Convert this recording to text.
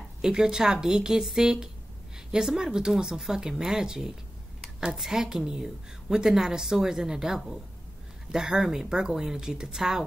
If your child did get sick, yeah, somebody was doing some fucking magic, attacking you with the Knight of Swords and the Devil, the Hermit, Virgo energy, the Tower.